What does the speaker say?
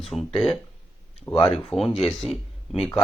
ఉంటే వారికి ఫోన్ చేసి మీ.